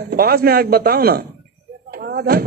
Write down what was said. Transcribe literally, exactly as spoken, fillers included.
पास में आके बताओ ना। आधा।